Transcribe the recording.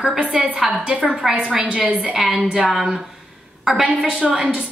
Purposes, have different price ranges, and are beneficial and just